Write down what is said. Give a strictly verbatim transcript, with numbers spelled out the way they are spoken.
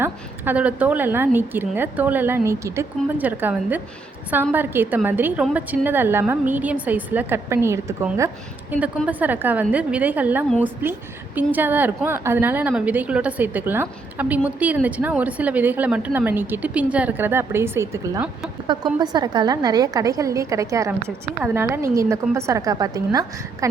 அதோட தோலெல்லாம் நீக்கிருங்க. தோலெல்லாம் நீக்கிட்டு கும்பஞ்சொரக்காய் வந்து சாம்பாருக்கு ஏற்ற மாதிரி ரொம்ப சின்னதாக இல்லாமல் மீடியம் சைஸில் கட் பண்ணி எடுத்துக்கோங்க. இந்த கும்பசரக்காய் வந்து விதைகள்லாம் மோஸ்ட்லி பிஞ்சாக தான் இருக்கும். அதனால நம்ம விதைகளோட சேர்த்துக்கலாம். அப்படி முத்தி இருந்துச்சுன்னா ஒரு சில விதைகளை மட்டும் நம்ம நீக்கிட்டு பிஞ்சாக இருக்கிறத அப்படியே சேர்த்துக்கலாம். இப்போ கும்பசரக்காலாம் நிறைய கடைகள்லேயே கிடைக்க ஆரம்பிச்சிருச்சு. அதனால நீங்கள் இந்த கும்பசரக்காய் பார்த்தீங்கன்னா.